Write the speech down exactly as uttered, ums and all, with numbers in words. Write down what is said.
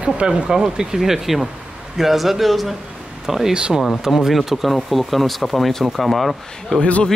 Que eu pego um carro, eu tenho que vir aqui, mano. Graças a Deus, né? Então é isso, mano. Tamo vindo tocando, colocando um escapamento no Camaro. Eu resolvi.